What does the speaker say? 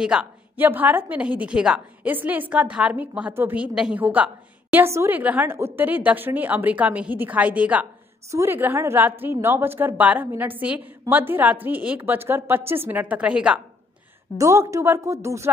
यह भारत में नहीं दिखेगा, इसलिए इसका धार्मिक महत्व भी नहीं होगा। यह सूर्य ग्रहण उत्तरी दक्षिणी अमेरिका में ही दिखाई देगा। सूर्य ग्रहण रात्रि 9:12 से मध्य रात्रि 1:25 तक रहेगा। 2 अक्टूबर को दूसरा।